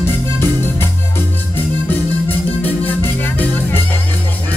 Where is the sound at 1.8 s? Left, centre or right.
Left.